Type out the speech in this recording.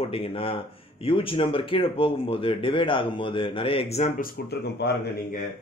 போட்டிங்கன்னா huge number கீழே போகும்போது டிவைட் ஆகும்போது நிறைய எக்ஸாம்பிள்ஸ் கொடுத்துருக்கோம் பாருங்க நீங்க.